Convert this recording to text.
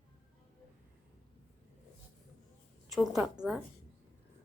Çok tatlılar.